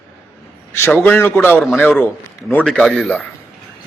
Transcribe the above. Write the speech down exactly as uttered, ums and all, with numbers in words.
ಶವಗಳನ್ನು ಕೂಡ ಅವ್ರ ಮನೆಯವರು ನೋಡ್ಲಿಕ್ಕಾಗಲಿಲ್ಲ.